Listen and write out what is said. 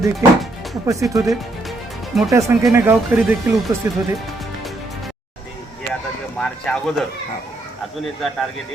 देखील उपस्थित होते. मोठ्या संख्येने गावकरी देखील उपस्थित होते. हे आता ते मार्चच्या अगोदर अजून एकदा टार्गेट.